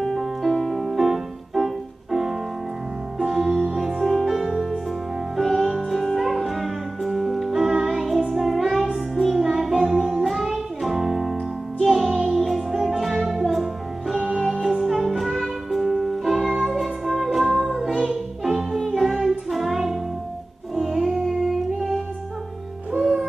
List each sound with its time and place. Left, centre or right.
0.0 s music: centre